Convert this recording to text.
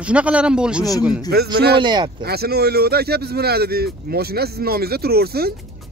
Shunaqalar ham bo'lishi mumkin. Biz shuni o'ylayapti. Ana shuni o'ylovda aka, biz minadi deb, mashina sizni nomingizda turaversin.